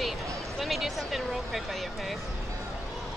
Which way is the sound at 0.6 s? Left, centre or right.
Centre.